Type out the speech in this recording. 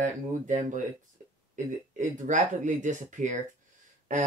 Bad mood then, but it rapidly disappeared.